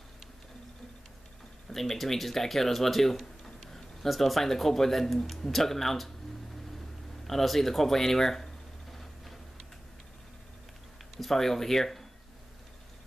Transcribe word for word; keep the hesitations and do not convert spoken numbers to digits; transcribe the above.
I think my teammate just got killed as well too. Let's go find the cowboy that took him out. I don't see the cowboy anywhere. He's probably over here.